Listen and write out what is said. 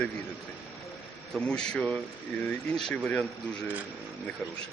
Вірити, тому що інший варіант дуже нехороший.